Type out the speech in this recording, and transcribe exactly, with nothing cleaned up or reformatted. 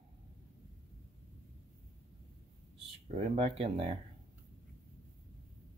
Screw him back in there.